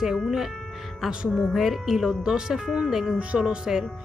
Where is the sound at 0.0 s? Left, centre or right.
Centre.